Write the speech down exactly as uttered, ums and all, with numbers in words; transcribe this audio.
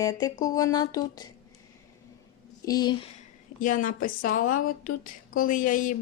Пакетику вона тут. І я написала отут, коли я її.